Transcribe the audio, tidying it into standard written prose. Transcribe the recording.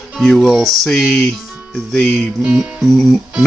You will see the